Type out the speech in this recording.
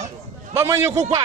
Bamanye kukwa.